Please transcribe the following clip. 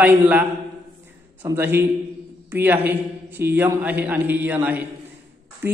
लाईनला समजा ही पी आहे, ही एम आहे आणि ही एन आहे. पी.